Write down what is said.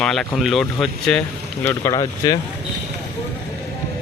মাল এখন লোড হচ্ছে, লোড করা হচ্ছে।